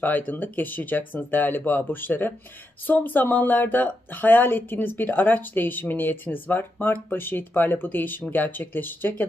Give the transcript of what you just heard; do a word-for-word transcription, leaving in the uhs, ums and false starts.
Aydınlık yaşayacaksınız değerli boğa burçları. Son zamanlarda hayal ettiğiniz bir araç değişimi niyetiniz var. Mart başı itibariyle bu değişim gerçekleşecek ya.